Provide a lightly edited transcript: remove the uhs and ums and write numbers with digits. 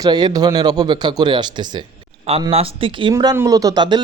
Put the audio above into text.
এ ধরনের অপব্যাখ্যা করে আসতেছে। আর নাস্তিক ইমরান মূলত তাদের।